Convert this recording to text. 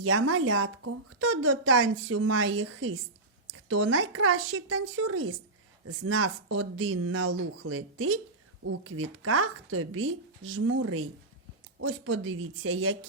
Я малятко, хто до танцю має хист, хто найкращий танцюрист? З нас один на луг летить, у квітках тобі жмурить. Ось подивіться, які.